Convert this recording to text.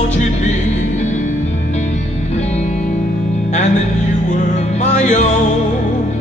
Wanted me, and then you were my own.